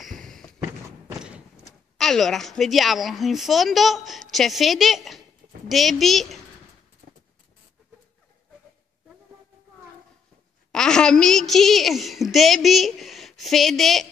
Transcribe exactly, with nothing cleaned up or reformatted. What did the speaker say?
Allora, vediamo, in fondo c'è Fede, Debi, ah, Miki, Debi, Fede.